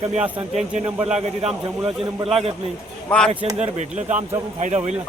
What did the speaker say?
कमी असताना त्यांचे नंबर लागत आहेत, आमच्या मुलाचे नंबर लागत नाही. आरक्षण जर भेटलं तर आमचा पण फायदा होईल ना.